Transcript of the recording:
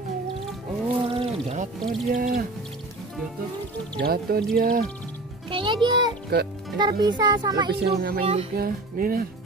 Oh, jatuh dia. Jatuh dia. Kayaknya dia terpisah sama induknya. Nih, nah.